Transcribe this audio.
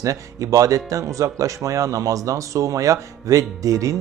İbadetten uzaklaşmaya, namazdan soğumaya ve derin